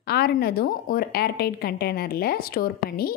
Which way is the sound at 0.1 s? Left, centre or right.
Left.